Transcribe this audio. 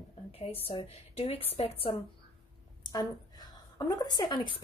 Okay, so do expect some, I'm not going to say unexpected.